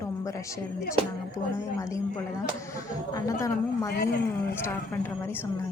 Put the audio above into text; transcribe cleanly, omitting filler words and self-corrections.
ரொம்ப ரஷ்ஷாக இருந்துச்சு. நாங்கள் போனதே மதியம் போல் தான். அன்னதானமும் மதியம் ஸ்டார்ட் பண்ணுற மாதிரி சொன்னாங்க.